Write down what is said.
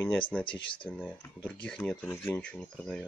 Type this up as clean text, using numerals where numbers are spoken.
Менять на отечественные. Других нету, нигде ничего не продается.